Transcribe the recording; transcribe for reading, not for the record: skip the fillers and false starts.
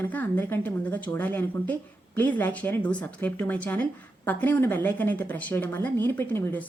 కనుక అందరికంటే ముందుగా చూడాలి అనుకుంటే please like, share and do subscribe to my channel. పక్కనే ఉన్న బెల్ ఐకాన్ అయితే ప్రెస్ చేయడం వల్ల నేను పెట్టిన వీడియోస్.